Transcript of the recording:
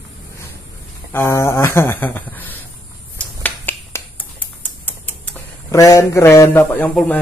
Keren, keren, dapat yang full.